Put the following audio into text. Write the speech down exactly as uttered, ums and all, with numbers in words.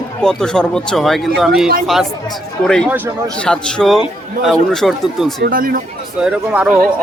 কত সর্বোচ্চ হয়, কিন্তু আমি ফার্স্ট করেই সাতশো উনসত্তর তুলছি। তো এরকম আরও।